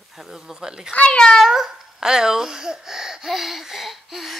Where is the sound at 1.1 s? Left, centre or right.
Centre.